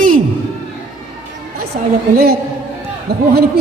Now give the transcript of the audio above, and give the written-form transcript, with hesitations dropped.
Ay, sayang ulit. Nakuha ni.